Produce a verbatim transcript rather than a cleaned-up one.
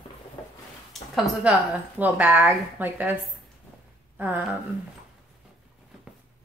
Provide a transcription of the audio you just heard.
Comes with a little bag like this. Um,